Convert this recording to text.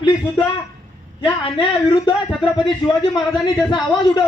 आपली सुद्धा या अन्यायाविरुद्ध छत्रपती शिवाजी महाराजांनी जसा आवाज उठवला.